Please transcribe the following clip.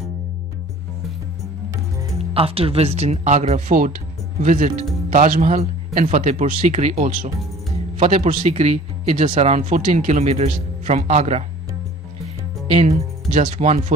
After visiting Agra Fort, visit Taj Mahal and Fatehpur Sikri also. Fatehpur Sikri is just around 14 kilometers from Agra. In just one full